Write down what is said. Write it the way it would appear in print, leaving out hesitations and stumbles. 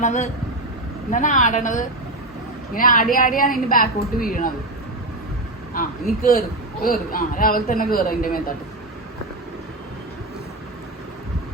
എന്താണ് ആടണത്? ഇങ്ങനെ ആടി ആടിയാണ് ഇനി ബാക്കോട്ട് വീഴണത്. ആ, ഇനി കേറ് കേറ്. ആ, രാവിലെ തന്നെ കേറ് അതിന്റെ മേത്തോട്ട്.